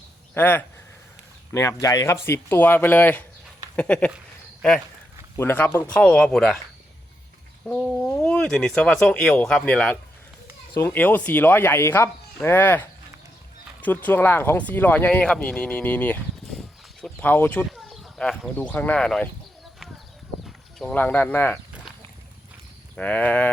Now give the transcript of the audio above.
นี่ครับใหญ่ครับ10ตัวไปเลย เอ้คุณนะครับเบิ้งเผาครับผมอ่ะ โอ้ยตัวนี้สวัสดิ์ทรงเอวครับนี่แหละ ทรงเอวสี่ล้อใหญ่ครับ ชุดช่วงล่างของสี่ล้อใหญ่ครับนี่นี่นี่นี่นี่ ชุดเพาชุดอ่ะมาดูข้างหน้าหน่อย ช่วงล่างด้านหน้า